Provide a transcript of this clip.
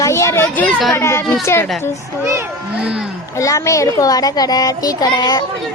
கயறு, juice கடை, mixture juice எல்லாமே இருக்கும். வடை கடை, டீ கடை.